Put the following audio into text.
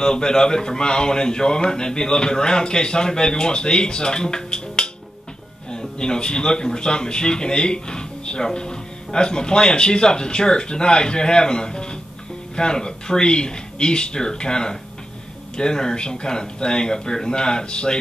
A little bit of it for my own enjoyment, and it'd be a little bit around in case Honeybaby wants to eat something. And you know, she's looking for something that she can eat. So that's my plan. She's up to church tonight. They're having a kind of a pre-Easter kind of dinner or some kind of thing up here tonight.